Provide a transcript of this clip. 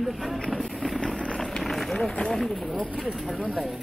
내가 좋아하는 게 잘 논다.